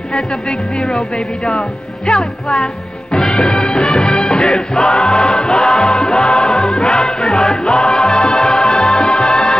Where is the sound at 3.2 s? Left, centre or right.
Centre.